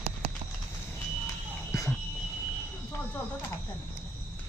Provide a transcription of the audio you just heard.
জল জল দাদা, হাত দেন।